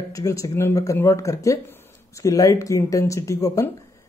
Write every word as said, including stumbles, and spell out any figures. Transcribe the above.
Electrical signal में convert करके उसकी लाइट की इंटेंसिटी को अपन।